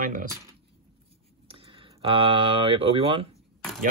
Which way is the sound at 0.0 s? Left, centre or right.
Right.